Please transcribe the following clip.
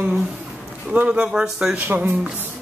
A little bit of our stations.